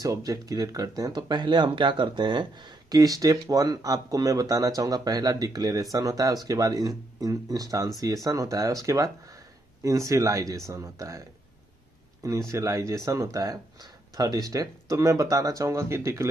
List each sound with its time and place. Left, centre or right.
0.0 s speech: right
2.9 s speech: right